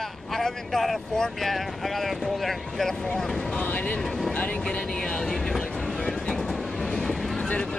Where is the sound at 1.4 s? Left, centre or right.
Centre.